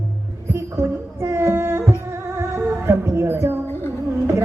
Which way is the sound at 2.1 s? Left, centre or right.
Right.